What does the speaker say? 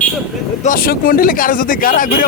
দর্শক মন্ডলী, কারো যদি গাড়া ঘুরে।